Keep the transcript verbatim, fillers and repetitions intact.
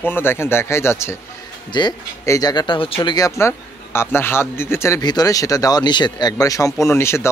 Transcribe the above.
সম্পূর্ণ দেখেন, দেখাই যাচ্ছে যে এই জায়গাটা হচ্ছে গিয়ে আপনার আপনার হাত দিতে চাইলে ভিতরে সেটা দেওয়া নিষেধ, একবারে সম্পূর্ণ নিষেধ।